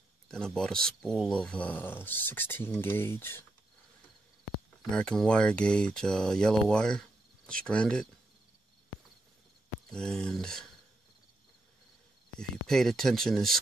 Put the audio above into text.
Then I bought a spool of 16 gauge American wire gauge yellow wire, stranded. And if you paid attention in